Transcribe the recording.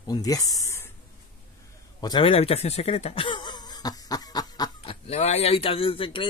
Un 10. Otra vez la habitación secreta. No hay habitación secreta.